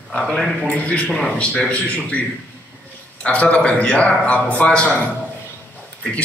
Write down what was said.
Απλά είναι πολύ δύσκολο να πιστέψεις ότι αυτά τα παιδιά αποφάσισαν εκεί.